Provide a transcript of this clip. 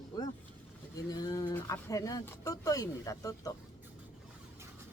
고요. 여기는 앞에는 또또입니다. 또또.